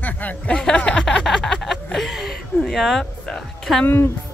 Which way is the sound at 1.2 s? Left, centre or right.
Centre.